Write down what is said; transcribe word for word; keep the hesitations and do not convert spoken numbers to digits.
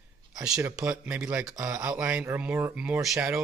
I should have put maybe like uh, outline or more, more shadow.